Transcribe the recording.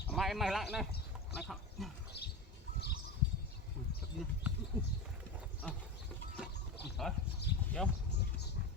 Mai, mai lại này. Mai khăm. Thôi, vô.